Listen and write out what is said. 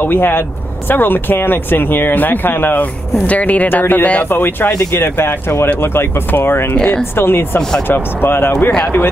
We had several mechanics in here, and that kind of dirtied it up a bit. But we tried to get it back to what it looked like before, and it still needs some touch-ups, but we're happy with